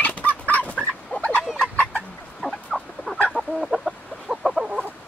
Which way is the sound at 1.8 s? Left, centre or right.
Left.